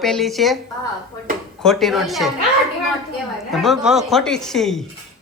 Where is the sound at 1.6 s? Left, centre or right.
Centre.